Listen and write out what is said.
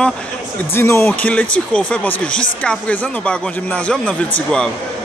Di nou ki lekti ke w fè paske jiskaprezan nou pa gon jimnazyòm nan vil Tigwav.